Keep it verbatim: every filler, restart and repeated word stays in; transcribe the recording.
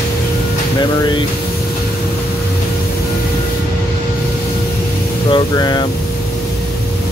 Memory. Program.